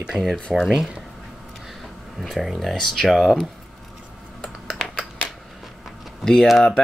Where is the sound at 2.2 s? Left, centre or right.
Centre.